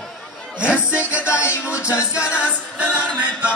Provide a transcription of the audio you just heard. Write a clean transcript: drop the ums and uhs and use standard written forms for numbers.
Ese que trae muchas ganas de darme.